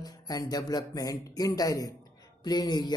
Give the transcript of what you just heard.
and development indirect. Plain area.